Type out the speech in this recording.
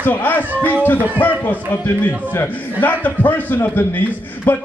So I speak to the purpose of Denise, not the person of Denise, but